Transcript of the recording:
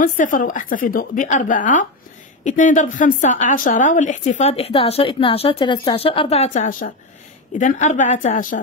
0 وأحتفظ ب4. 2 ضرب 5 10، والاحتفاظ 11 12 13 14. إذا 14.